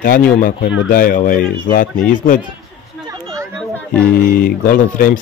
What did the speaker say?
Titanijuma koji mu daje ovaj zlatni izgled. I Golden Frames.